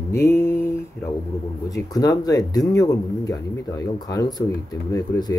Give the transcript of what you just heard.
있니? 라고 물어보는 거지 그 남자의 능력을 묻는 게 아닙니다. 이건 가능성이기 때문에. 그래서.